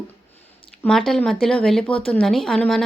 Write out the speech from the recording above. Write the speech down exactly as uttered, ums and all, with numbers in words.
మాటల మధ్యలో వెళ్ళిపోతుందని అనుమానం.